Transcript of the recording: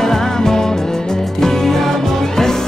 L'amore, ti amo.